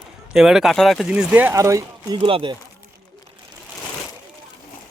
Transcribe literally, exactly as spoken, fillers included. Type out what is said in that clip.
এবারে কাটার একটা জিনিস দিয়ে আর ওই ইগুলা দে।